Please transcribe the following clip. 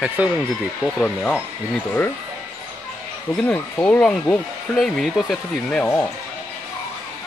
백설공주도 있고 그렇네요. 미니돌. 여기는 겨울왕국 플레이 미니돌 세트도 있네요.